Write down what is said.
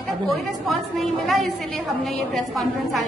कोई रिस्पांस नहीं मिला, इसीलिए हमने ये प्रेस कॉन्फ्रेंस।